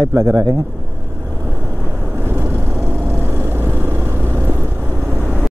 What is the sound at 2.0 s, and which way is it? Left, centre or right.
Vehicle, right.